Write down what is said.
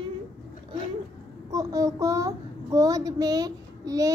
उनको गोद में ले।